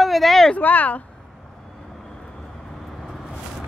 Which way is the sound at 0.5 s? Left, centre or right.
Left.